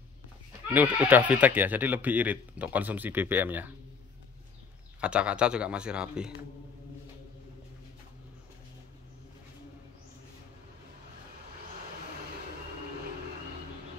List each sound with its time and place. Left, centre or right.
0.7 s speech: centre
5.0 s a man's voice: centre